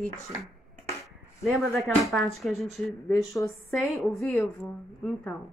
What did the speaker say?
Lembra daquela parte que a gente deixou sem o vivo? Então.